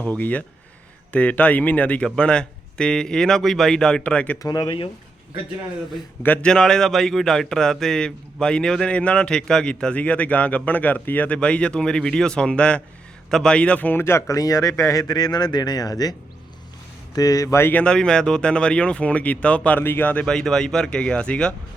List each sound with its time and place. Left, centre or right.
0.0 s speech: left
6.4 s speech: centre; by 11.3 s left
11.3 s speech: centre
14.0 s speech: left
14.3 s speech: left
17.2 s speech: left
17.8 s speech: centre
19.8 s speech: left
20.2 s speech: centre